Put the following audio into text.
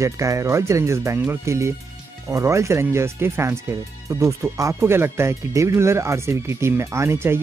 झटका है royal Challengers Bangalore के लिए और रॉयल चैलेंजर्स के फैंस के लिए। तो दोस्तों, आपको क्या लगता है कि डेविड मिलर आरसीबी की टीम में आने चाहिए?